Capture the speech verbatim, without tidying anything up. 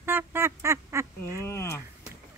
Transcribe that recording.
Mm.